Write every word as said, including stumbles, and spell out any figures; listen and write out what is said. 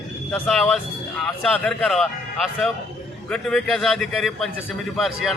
तसा अहवाल सादर करावा, असं गट विकास अधिकारी, पंचायत समिती बार्शी यांना.